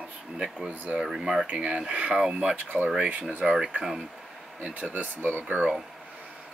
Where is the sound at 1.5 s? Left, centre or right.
Right.